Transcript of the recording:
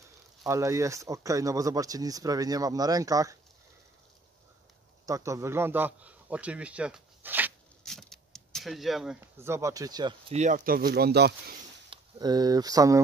Ale jest ok, no bo zobaczcie, nic prawie nie mam na rękach. Tak to wygląda. Oczywiście przejdziemy, zobaczycie, jak to wygląda w samym.